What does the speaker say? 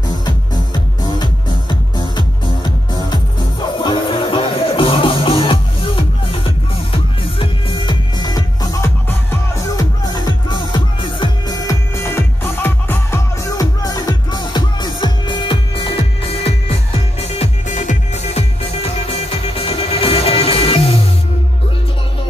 (no speech)